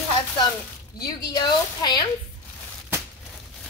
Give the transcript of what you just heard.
We have some Yu-Gi-Oh pants.